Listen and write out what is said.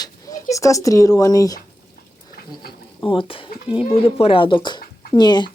Скастрірований. От, і буде порядок. Ні.